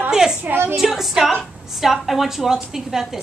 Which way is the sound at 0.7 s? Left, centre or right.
Centre.